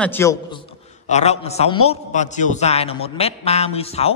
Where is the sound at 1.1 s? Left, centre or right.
Left.